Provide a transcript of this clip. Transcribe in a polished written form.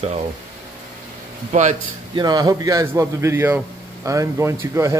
But, you know, I hope you guys love the video. I'm going to go ahead.